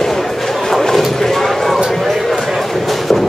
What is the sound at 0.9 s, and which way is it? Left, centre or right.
Clip-clop, centre.